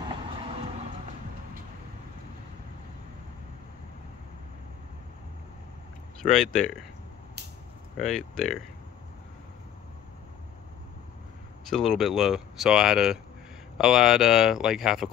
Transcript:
It's right there. Right there. It's a little bit low, so I'll add like half a